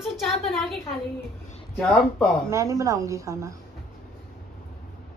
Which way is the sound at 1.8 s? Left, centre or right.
Centre.